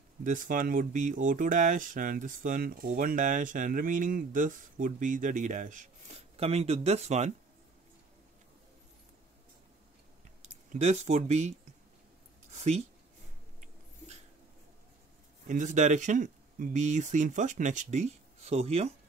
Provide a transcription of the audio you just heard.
This one would be O2 dash and this one O1 dash, and remaining this would be the D dash. Coming to this one, this would be C. In this direction, B is seen first, next D. So here.